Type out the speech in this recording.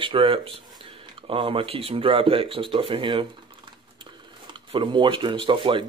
Straps. I keep some dry packs and stuff in here for the moisture and stuff like